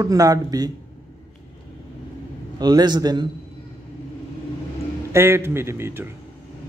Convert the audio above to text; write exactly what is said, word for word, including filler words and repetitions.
Not be less than eight millimeter.